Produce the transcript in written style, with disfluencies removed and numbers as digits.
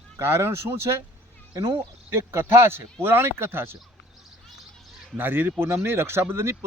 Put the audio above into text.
કારણ શું છે? એનું એક કથા છે, પૌરાણિક કથા છે. નારિયેળી પૂનમની, રક્ષાબંધનની.